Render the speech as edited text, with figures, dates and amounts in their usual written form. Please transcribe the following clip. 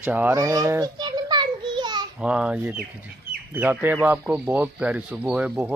चाह रहे हैं। हाँ, ये देखिए जी, दिखाते हैं अब आपको। बहुत प्यारी सुबह है, बहुत।